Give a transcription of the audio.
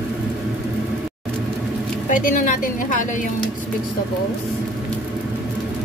Pwede na natin ihalo yung mixed vegetables.